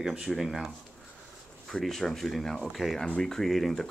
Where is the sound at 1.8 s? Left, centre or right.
Centre.